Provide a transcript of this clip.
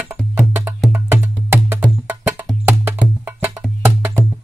(no speech)